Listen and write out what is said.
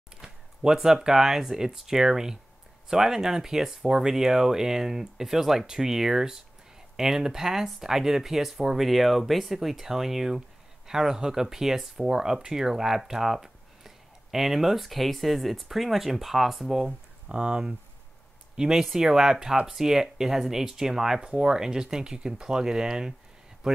What's up guys, it's Jeremy. So I haven't done a PS4 video in, it feels like 2 years. And in the past, I did a PS4 video basically telling you how to hook a PS4 up to your laptop. And in most cases, it's pretty much impossible. You may see your laptop, see it has an HDMI port, and just think you can plug it in. But